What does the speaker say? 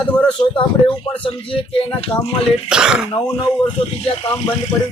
વર્ષ હોય તો આપણે એવું પણ સમજીએ કે એના કામમાં લેટ, પણ 9 9 વર્ષોથી જ્યાં કામ બંધ પડ્યું.